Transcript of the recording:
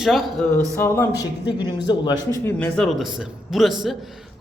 Sağlam bir şekilde günümüze ulaşmış bir mezar odası. Burası.